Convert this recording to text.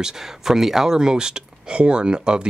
From the outermost horn of the